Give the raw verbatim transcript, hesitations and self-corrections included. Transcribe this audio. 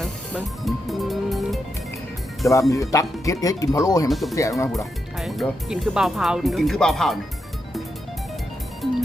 เบิ่งอืม แต่ว่ามีตักเฮ็ดเฮ็ดกินพะโล้ให้มันสุกแซ่บมาพูดอ่ะ ไป เด้อ กินคือเบาเผา กินคือปลาเผานี่